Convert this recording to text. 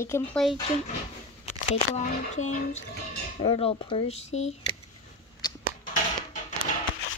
Can play Pokemon games. Myrtle Percy.